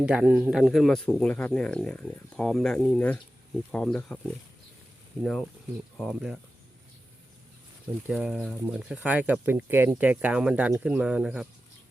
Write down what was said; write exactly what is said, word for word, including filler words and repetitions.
ดันดันขึ้นมาสูงแล้วครับเนี่ยเนี่ยเนี่ยพร้อมแล้วนี่นะนี่พร้อมแล้วครับเนี่ย พี่น้องนี่พร้อมแล้ว มันจะเหมือนคล้ายๆ กับเป็นแกนใจกลางมันดันขึ้นมานะครับ